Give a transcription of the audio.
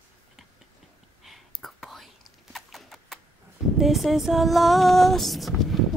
Good boy. This is our last.